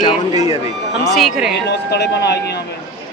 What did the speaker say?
गई है अभी। हम सीख रहे हैं। तड़े बनाएगी यहाँ पे।